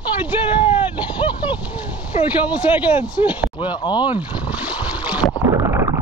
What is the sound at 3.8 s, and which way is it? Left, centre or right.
Speech, centre.